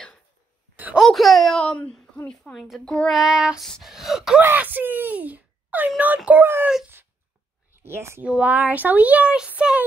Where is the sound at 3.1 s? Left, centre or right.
Centre.